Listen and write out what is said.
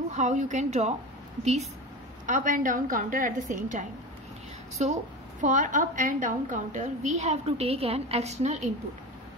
How you can draw this up and down counter at the same time. So for up and down counter we have to take an external input.